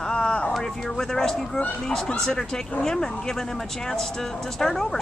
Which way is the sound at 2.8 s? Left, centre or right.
Centre.